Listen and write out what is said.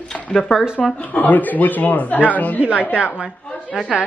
The first one? Which one? No, he liked that one. Okay.